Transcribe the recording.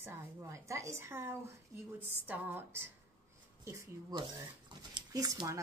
So, right, that is how you would start if you were. This one